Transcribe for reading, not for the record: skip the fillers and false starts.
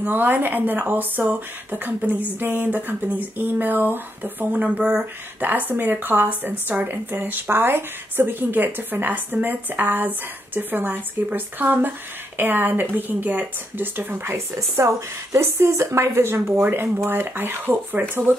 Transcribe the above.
On, and then also the company's name, the company's email, the phone number, the estimated cost, and start and finish by, so we can get different estimates as different landscapers come and we can get just different prices. So this is my vision board and what I hope for it to look